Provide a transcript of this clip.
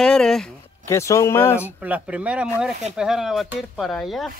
Mujeres que son más. Las primeras mujeres que empezaron a batir para allá.